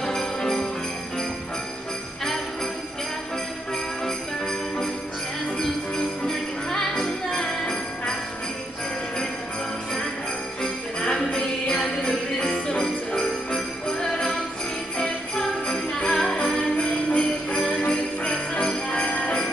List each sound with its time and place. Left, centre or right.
0.0 s jingle bell: centre
4.0 s jingle bell: centre
10.6 s jingle bell: centre